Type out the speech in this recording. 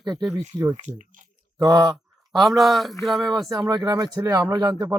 কেটে বিক্রি হচ্ছে। তো আমরা গ্রামে বাসী, আমরা গ্রামের ছেলে, আমরা জানতে পারলাম।